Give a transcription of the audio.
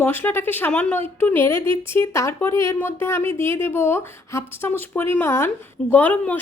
মশলাটাকে সামান্য একটু নেড়ে দিচ্ছি। তারপরে এর মধ্যে আমি দিয়ে দেব হাফ চামচ পরিমাণ গরম।